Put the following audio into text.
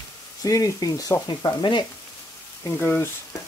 So the onion's been softening for about a minute. In goes